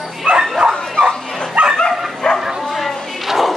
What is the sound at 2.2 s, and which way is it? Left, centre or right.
Bow-wow, centre.